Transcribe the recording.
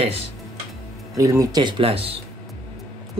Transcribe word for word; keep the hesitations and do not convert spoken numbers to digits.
Realme C sebelas.